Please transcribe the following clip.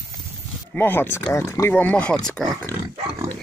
Mahackák. Mi van, mahackák?